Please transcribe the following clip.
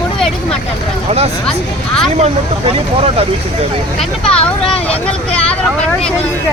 முடிவு எடுக்க மாட்டேன்றாங்க. ஆனா சீமான் மட்டும் பெரிய போராட்டம் அறிவிச்சிருக்காரு. கண்டிப்பா அவரு எங்களுக்கு ஆதரவு பண்ணி எங்களுக்கு.